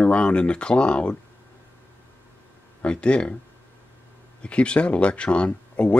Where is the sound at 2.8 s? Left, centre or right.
Centre.